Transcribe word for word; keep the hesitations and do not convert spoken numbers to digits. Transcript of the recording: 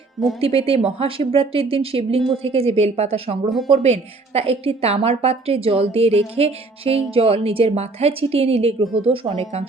মুক্তি পেতে মহাশিবরাত্রির দিন শিবলিঙ্গ থেকে যে বেলপাতা সংগ্রহ করবেন তা একটি তামার পাত্রে জল দিয়ে রেখে সেই জল নিজের মাথায় ছিটিয়ে নিলে গ্রহদোষ অনেকাংশে।